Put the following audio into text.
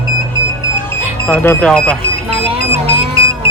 ไปเดินไปเอาไป มาแล้วมาแล้ว